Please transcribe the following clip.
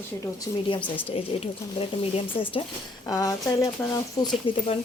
সেটা হচ্ছে মিডিয়াম সাইজটা। এই যে এটা হচ্ছে আমাদের একটা মিডিয়াম সাইজটা। চাইলে আপনারা ফুল সেট নিতে পারেন।